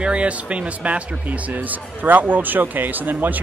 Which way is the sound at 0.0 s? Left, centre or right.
Right.